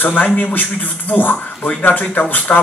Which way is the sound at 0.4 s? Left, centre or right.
Left.